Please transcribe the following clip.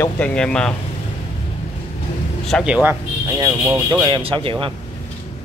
Chốt cho anh em 6 triệu ha. Anh em mua một chút anh em 6 triệu ha.